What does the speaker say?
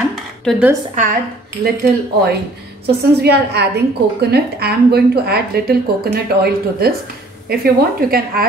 To this add little oil. So since we are adding coconut, I am going to add little coconut oil to this. If you want, you can add.